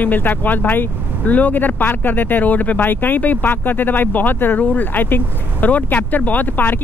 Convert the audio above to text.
मिलता है। कॉज भाई लोग इधर पार्क कर देते हैं रोड पे भाई, कहीं पे भी पार्क करते थे भाई। बहुत rule I think road capture बहुत पार्किंग।